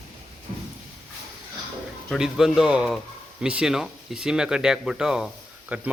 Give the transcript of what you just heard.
ನೋಡಿ, ಇದು ಬಂದು ಮಿಷಿನು. ಈ ಸೀಮೆ ಕಡ್ಡಿ ಹಾಕ್ಬಿಟ್ಟು ಕಟ್.